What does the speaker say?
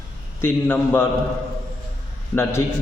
3 নম্বর না ঠিক।